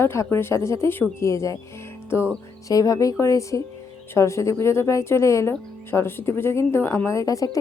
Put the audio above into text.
ঠাকুরের সাথে সাথে শুকিয়ে যায়। তো সেইভাবেই করেছি। সরস্বতী পুজো তো প্রায় চলে এলো। সরস্বতী পুজো কিন্তু আমাদের কাছে একটা।